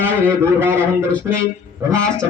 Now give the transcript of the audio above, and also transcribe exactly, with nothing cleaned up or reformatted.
దూర్వారహం దృష్టిని. ప్రభాశ్చ.